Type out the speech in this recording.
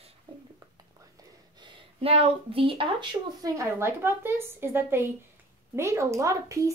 Now, the actual thing I like about this is that they made a lot of pieces.